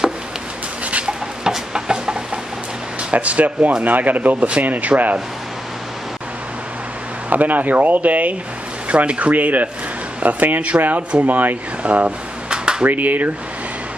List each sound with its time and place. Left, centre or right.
1.0 s a sound: centre
3.1 s speech: right
7.2 s speech: right
8.8 s speech: right
9.3 s speech: right
12.4 s a sound: right
12.8 s speech: right